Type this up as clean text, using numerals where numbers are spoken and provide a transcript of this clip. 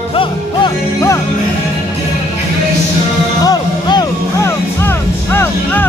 Ha, ha, ha. Oh, oh, oh, oh, oh, oh.